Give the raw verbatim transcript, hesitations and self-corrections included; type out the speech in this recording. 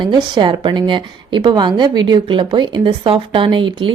Share பண்ணுங்க. இப்போ வாங்க வீடியோக்குள்ளே போய் இந்த சாஃப்டான இட்லி.